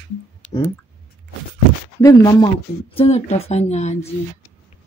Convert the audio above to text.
Hmm? Babe, mama, sasa tutafanya aje?